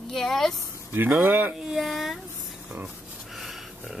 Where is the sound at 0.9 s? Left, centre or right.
Right.